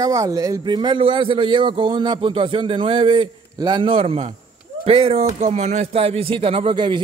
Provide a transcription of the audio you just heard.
Cabal, el primer lugar se lo lleva con una puntuación de 9 la Norma. Pero como no está de visita, no porque de visita.